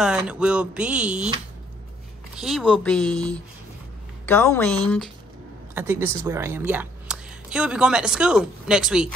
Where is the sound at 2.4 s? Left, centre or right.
Centre.